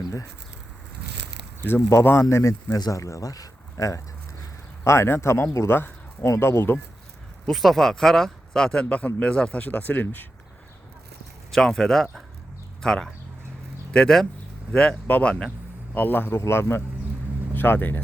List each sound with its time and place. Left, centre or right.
1.6 s speech: left
7.4 s speech: centre; by 10.2 s left
11.5 s speech: centre
14.7 s speech: centre
16.0 s a man's voice: left